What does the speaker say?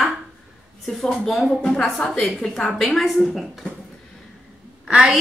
Se for bom, vou comprar só dele, que ele tá bem mais em conta. Aí,